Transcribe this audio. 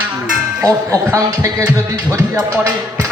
ওখান থেকে যদি ঝরিয়া পড়ে।